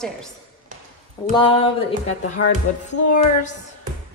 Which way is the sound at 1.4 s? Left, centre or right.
Centre.